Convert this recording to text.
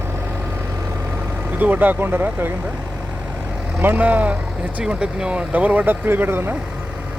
ಇದು ಒಡ್ಡ ಹಾಕೊಂಡಾರ ತೆಳಗಿಂದ. ಮಣ್ಣು ಹೆಚ್ಚಿಗೆ ಹೊಂಟೈತಿ, ನೀವು ಡಬಲ್ ಒಡ್ಡ ತಿಳಿಬೇಡ್ರಿ ಅದನ್ನು.